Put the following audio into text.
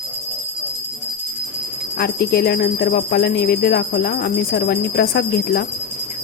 आरती केल्यानंतर बाप्पाला नैवेद्य दाखवला. आम्ही सर्वांनी प्रसाद घेतला.